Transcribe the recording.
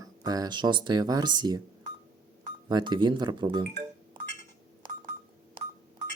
Шостої версії. Давайте Вінвер проб'ємо.